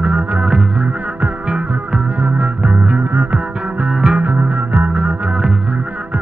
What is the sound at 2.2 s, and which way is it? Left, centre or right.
Music, right.